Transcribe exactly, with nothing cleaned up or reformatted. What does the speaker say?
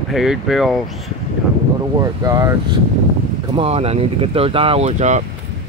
Paid bills. Time to go to work, guys. Come on, I need to get those hours up.